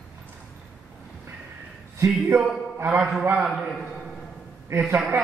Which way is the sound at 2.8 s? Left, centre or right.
Right.